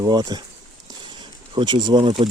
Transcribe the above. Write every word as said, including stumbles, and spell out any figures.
Хочу з вами поділитися.